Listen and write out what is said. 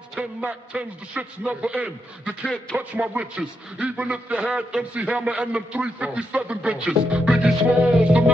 10 Mac 10s, the shits never end. You can't touch my riches, even if you had MC Hammer and them 357 bitches. Biggie Smalls, the